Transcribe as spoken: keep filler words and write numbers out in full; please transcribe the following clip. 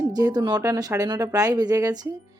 যেহেতু নটা না সাড়ে নটা প্রায় বেজে গেছে।